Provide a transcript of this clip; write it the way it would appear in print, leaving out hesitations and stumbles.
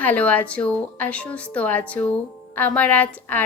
ভালো আছো আর সুস্থ আছো। আমার আজ আর